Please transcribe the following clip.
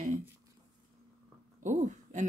Ooh, and